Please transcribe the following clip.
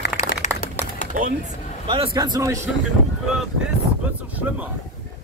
Und weil das Ganze noch nicht schlimm genug wird, wird es noch schlimmer.